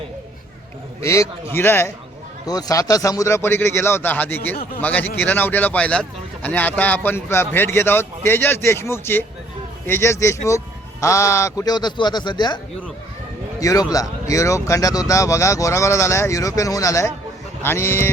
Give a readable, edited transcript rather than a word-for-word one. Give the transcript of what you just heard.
एक हिरा आहे, तो साता समुद्रापलीकडे गेला होता. हा देखील मगाशी किरण आवटेला पाहिलात आणि आता आपण भेट घेत आहोत तेजस देशमुखची. तेजस देशमुख हा कुठे होतास तू आता सध्या? युरोप. युरोपला, युरोप खंडात होता. बघा, गोरा गोरा झालाय, युरोपियन होऊन आलाय आणि.